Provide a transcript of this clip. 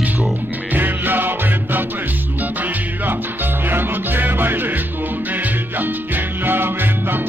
Quien la ve tan presumida, y anoche bailé con ella. Quien la ve tan